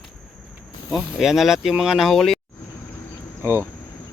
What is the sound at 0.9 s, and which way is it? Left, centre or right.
Speech, centre.